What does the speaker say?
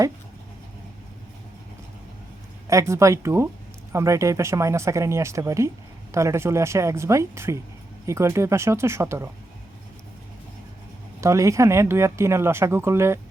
X by two, আমরা এটা এই পাশে মাইনাস আকারে নিয়ে আসতে পারি, তাহলে এটা চলে আসে x by three equal to এই পাশে হচ্ছে 17। তাহলে এখানে 2 আর 3-এর লসাগু করলে।